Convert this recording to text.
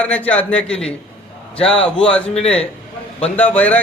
मारण्याची आज्ञा केली, ज्या अबू आझमीने बंदा.